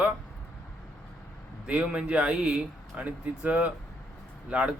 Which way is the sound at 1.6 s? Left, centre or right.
Centre.